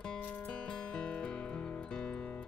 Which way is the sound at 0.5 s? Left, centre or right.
Centre.